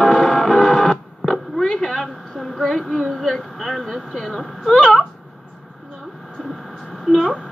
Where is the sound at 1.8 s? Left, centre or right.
Centre.